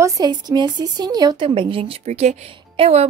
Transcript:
Vocês que me assistem e eu também, gente, porque eu amo.